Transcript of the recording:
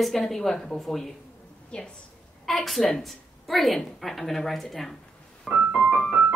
This going to be workable for you? Yes. Excellent. Brilliant. Right, I'm going to write it down.